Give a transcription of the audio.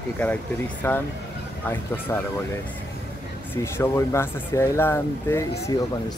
Que caracterizan a estos árboles. Si yo voy más hacia adelante y sigo con el